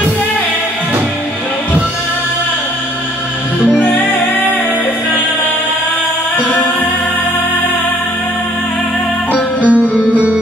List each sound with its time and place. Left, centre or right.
3.8 s music: left
9.7 s music: right